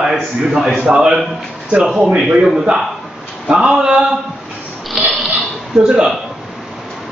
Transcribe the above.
S，你会从 S 到 N，这个后面也会用得到。然后呢，就这个。